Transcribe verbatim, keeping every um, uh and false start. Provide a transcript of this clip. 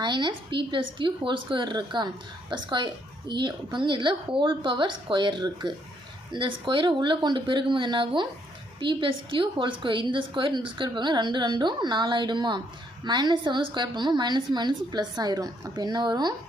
Minus p plus q whole square இருக்கா? இப்போ square, இப்போ வந்து இதில் whole power square இருக்குது. இந்த ஸ்கொயரை உள்ளே கொண்டு பெருக்கும்போது என்னாகும்? P plus q whole square, இந்த ஸ்கொயர் இந்த ஸ்கொயர் பாருங்க, ரெண்டு ரெண்டும் நாலாயிடுமா? மைனஸை வந்து ஸ்கொயர் பண்ணும்போது minus minus plus ஆயிரும். அப்போ என்ன வரும்?